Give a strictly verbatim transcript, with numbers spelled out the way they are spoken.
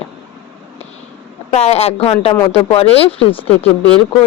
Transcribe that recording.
প্রায় এক ঘন্টা মতো পরে ফ্রিজ থেকে বের করে।